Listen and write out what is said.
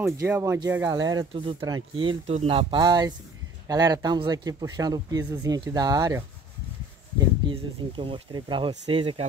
Bom dia, galera, tudo tranquilo, tudo na paz. Galera, estamos aqui puxando o pisozinho aqui da área, ó. Aquele pisozinho que eu mostrei pra vocês, aquela.